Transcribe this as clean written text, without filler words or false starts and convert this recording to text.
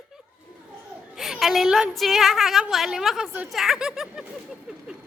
Alin lon chi ha ha ka bo alin ma khong su cha.